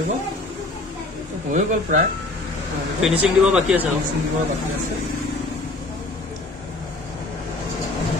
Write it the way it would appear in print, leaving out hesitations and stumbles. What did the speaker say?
হৈ গ'ল প্ৰায়। ফিনিচিং দিব বাকী আছে। ফিনিচিং দিব বাকী আছে।